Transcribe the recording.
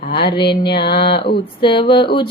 હારે ન્યા ઉત્સવ.